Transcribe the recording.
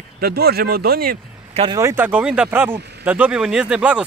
Da dođemo do nje, kaže Lalita Govinda Prabhu, da dobijemo njezine blagoslove.